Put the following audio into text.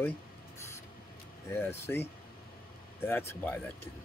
Yeah, see? That's why that didn't.